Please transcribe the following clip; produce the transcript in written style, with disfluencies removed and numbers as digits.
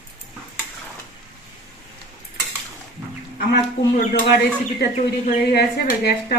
আমার কুমড়োর ডগা রেসিপিটা তৈরি হয়ে গেছে। এবার গ্যাসটা